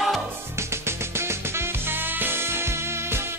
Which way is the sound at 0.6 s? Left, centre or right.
Right.